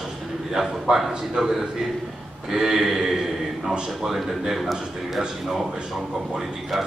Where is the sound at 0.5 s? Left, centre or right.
Centre.